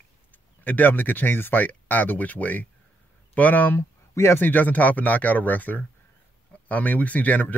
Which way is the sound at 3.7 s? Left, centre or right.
Left.